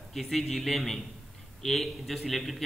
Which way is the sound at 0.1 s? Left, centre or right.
Centre.